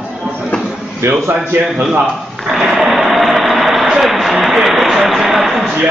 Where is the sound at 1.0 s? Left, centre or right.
Right.